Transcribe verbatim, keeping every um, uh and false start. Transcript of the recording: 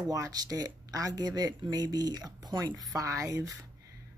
Watched it. I give it maybe a point five.